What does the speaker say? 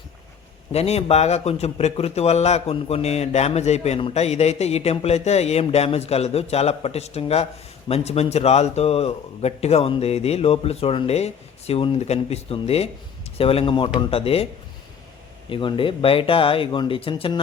కానీ బాగా కొంచెం ప్రకృతి వల్ల కొన్ని కొన్ని డ్యామేజ్ అయిపోయాయి అనమాట. ఇదైతే ఈ టెంపుల్ అయితే ఏం డ్యామేజ్ కాలేదు, చాలా పటిష్టంగా మంచి మంచి రాళ్ళతో గట్టిగా ఉంది. ఇది లోపల చూడండి, శివునిది కనిపిస్తుంది, శివలింగం ఒకటి ఉంటుంది. ఇగోండి బయట ఇగోండి చిన్న చిన్న.